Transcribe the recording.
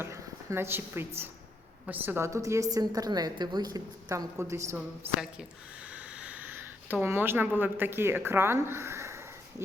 Начепити. Ось сюди. Тут є інтернет і вихід там кудись он всякі. То можна було б такий екран.